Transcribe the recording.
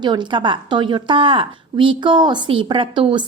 ยนต์กระบะโตโยต้าวีโก้4ประตู